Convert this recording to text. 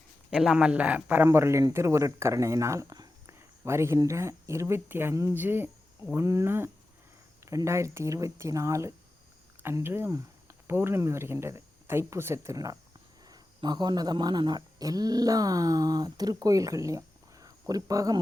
எல்லாம் அல்ல பரம்பொருளின் திருவருட்கருணையினால் வருகின்ற 25/1/2024 அன்று பௌர்ணமி வருகின்றது. தைப்பூச திருநாள் மகோன்னதமான நாள். எல்லா திருக்கோயில்கள்லையும் குறிப்பாக.